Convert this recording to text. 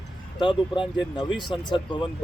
તદુપરાંત જે નવી સંસદ ભવન.